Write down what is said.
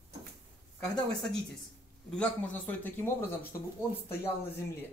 Когда вы садитесь, рюкзак можно строить таким образом, чтобы он стоял на земле.